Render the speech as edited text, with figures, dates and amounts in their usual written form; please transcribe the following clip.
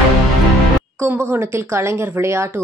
கும்பகோணத்தில் கலைஞர் விளையாட்டு